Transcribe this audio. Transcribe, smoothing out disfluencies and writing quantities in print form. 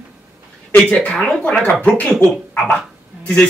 Eti ɛkaa no nkɔ na nka broken home aba. Ti sɛ.